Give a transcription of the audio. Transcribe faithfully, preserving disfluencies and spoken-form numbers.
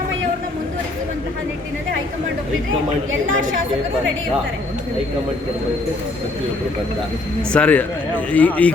ಸಿದ್ದರಾಮಯ್ಯ ಅವ್ರನ್ನ ಮುಂದುವರಿಸುವಂತಹ ನಿಟ್ಟಿನಲ್ಲಿ high command ಒಪ್ಪಿದ್ರೆ high command ಎಲ್ಲಾ ಶಾಸಕರು ರೆಡಿ ಇರ್ತಾರೆ. ಹೈಕಮಾಂಡ್ ತೀರ್ಮಾನಕ್ಕೆ ಪ್ರತಿಯೊಬ್ಬರು ಬದ್ಧ. ಸರ್, ಈ- ಈ.